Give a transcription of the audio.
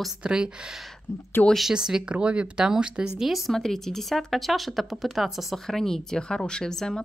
Сестры, тещи, свекрови, потому что здесь, смотрите, десятка чаш — это попытаться сохранить хорошие взаимоотношения.